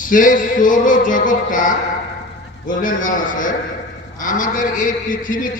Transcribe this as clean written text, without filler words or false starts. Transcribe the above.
সেই সৌর জগৎটা বললেন মাওলানা সাহেব, আমাদের এই পৃথিবী।